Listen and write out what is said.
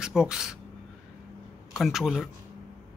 Xbox controller.